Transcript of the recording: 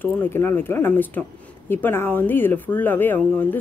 Stone வைக்கனாலும் வைக்கலாம், நம்ம இஷ்டம். இப்போ நான் வந்து இதில் ஃபுல்லாகவே அவங்க வந்து